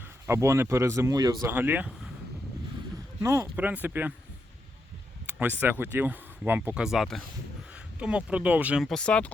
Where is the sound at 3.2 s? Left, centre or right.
Right.